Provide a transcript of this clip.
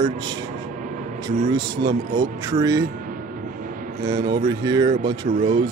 Jerusalem oak tree, and over here a bunch of roses.